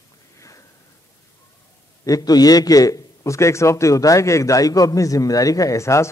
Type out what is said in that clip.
एक तो ये कि उसका एक सबब तो ये होता है कि एक दाई को अपनी जिम्मेदारी का एहसास।